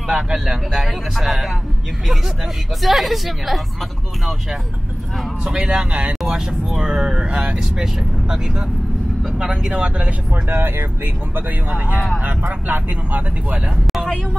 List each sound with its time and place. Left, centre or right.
0.1 s speech: centre
2.8 s speech: centre
5.4 s speech: centre
6.2 s speech: centre
10.3 s speech: right
11.3 s speech: right